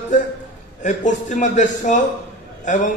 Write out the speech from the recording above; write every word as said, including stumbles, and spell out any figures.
এই পশ্চিমা দেশ সহ এবং।